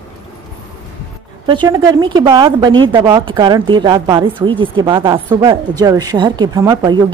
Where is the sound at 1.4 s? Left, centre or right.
Centre.